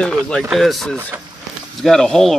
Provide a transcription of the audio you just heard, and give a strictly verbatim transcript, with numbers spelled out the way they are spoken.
It was like this is it's got a hole.